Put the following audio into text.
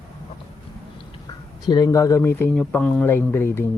Sila yung gagamitin nyo pang line breeding.